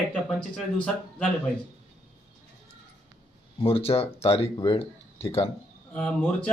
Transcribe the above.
त्या 45 दिवसात झाल्या पाहिजे. मोर्चा तारीख, वेळ, ठिकाण? मोर्चा.